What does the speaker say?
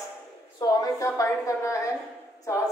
सो हमें क्या फाइंड करना है? चार्ज।